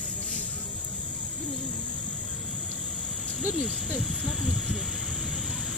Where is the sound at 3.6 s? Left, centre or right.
Centre.